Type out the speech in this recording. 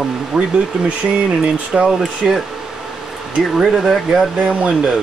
Reboot the machine and install the shit. Get rid of that goddamn window.